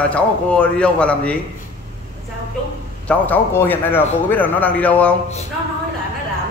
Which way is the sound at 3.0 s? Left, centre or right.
Centre.